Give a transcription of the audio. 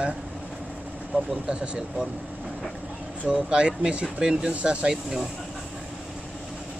Papunta sa cellphone. So kahit may Citrine dyan sa site nyo,